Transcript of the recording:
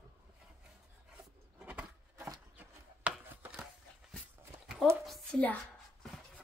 Hop, silah.